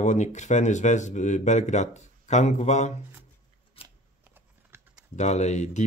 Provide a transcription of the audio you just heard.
Zawodnik Crveny Zvezdy Belgrad Kangwa. Dalej Di.